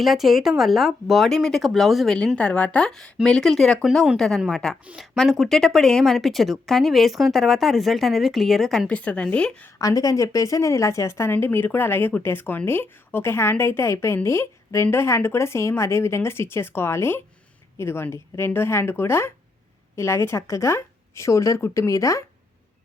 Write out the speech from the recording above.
ఇలా చేయటం వల్ల బాడీ మీదకి బ్లౌజ్ వెళ్ళిన తర్వాత మెలికలు తిరగకుండా ఉంటుందన్నమాట. మనం కుట్టేటప్పుడు ఏం అనిపించదు, కానీ వేసుకున్న తర్వాత ఆ రిజల్ట్ అనేది క్లియర్గా కనిపిస్తుందండి. అందుకని చెప్పేసి నేను ఇలా చేస్తానండి. మీరు కూడా అలాగే కుట్టేసుకోండి. ఒక హ్యాండ్ అయితే అయిపోయింది. రెండో హ్యాండ్ కూడా సేమ్ అదే విధంగా స్టిచ్ చేసుకోవాలి. ఇదిగోండి, రెండో హ్యాండ్ కూడా ఇలాగే చక్కగా షోల్డర్ కుట్టు మీద.